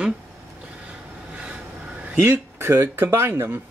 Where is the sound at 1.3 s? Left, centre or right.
Right.